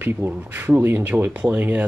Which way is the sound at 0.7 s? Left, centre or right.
Right.